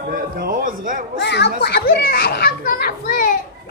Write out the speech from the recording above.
ده هو صغير بص. أبو عبير الحق طلع فين؟